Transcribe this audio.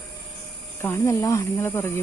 കാണുന്ന എല്ലാ ആണുങ്ങളെ പുറകെ.